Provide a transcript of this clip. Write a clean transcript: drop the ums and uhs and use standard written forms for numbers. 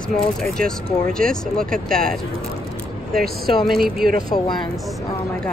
Molds are just gorgeous. Look at that. There's so many beautiful ones. Oh my God.